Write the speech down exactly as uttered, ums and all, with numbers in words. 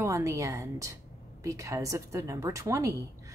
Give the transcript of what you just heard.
On the end because of the number twenty.